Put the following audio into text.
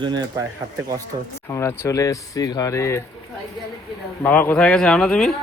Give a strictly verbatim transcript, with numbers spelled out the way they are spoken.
দুজনের পায়ে হাঁটতে কষ্ট হচ্ছে। আমরা চলে এসেছি ঘরে। বাবা কোথায় গেছে জানো না তুমি?